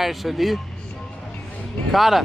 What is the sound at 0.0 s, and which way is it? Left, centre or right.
Speech, centre.